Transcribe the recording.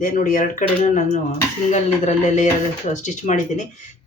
ನೋಡಿ, ಎರಡು ಕಡೆನೂ ನಾನು ಸಿಂಗಲ್ ಇದರಲ್ಲೇ ಲೇಯರ್ ಸ್ಟಿಚ್ ಮಾಡಿದ್ದೀನಿ.